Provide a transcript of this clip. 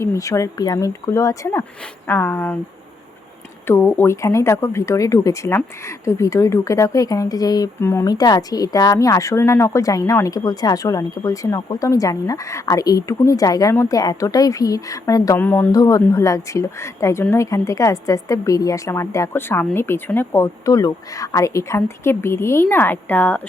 মিশরের পিরামিডগুলো আছে না, তো ওইখানেই দেখো ভিতরে ঢুকেছিলাম। তো ভিতরে ঢুকে দেখো এখানে যে মমিটা আছে, এটা আমি আসল না নকল জানি না, অনেকে বলছে আসল, অনেকে বলছে নকল, তো আমি জানি না। আর এইটুকুনি জায়গার মধ্যে এতটাই ভিড়, মানে দম বন্ধ বন্ধ লাগছিল, তাই জন্য এখান থেকে আস্তে আস্তে বেরিয়ে আসলাম। আর দেখো সামনে পেছনে কত লোক। আর এখান থেকে বেরিয়েই না একটা